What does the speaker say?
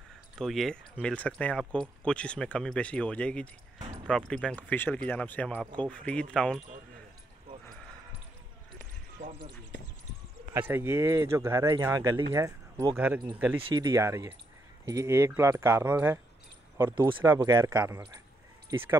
तो ये मिल सकते हैं आपको, कुछ इसमें कमी बेशी हो जाएगी जी। Property bank official की जानिब से हम आपको फरीद टाउन। अच्छा, ये जो घर है यहाँ गली है, वो घर गली सीधी आ रही है। ये एक प्लाट कार्नर है और दूसरा बगैर कार्नर है। इसका।